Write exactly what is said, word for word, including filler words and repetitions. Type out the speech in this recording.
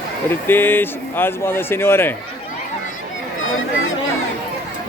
रितेश, आज माझा शनिवार आहे.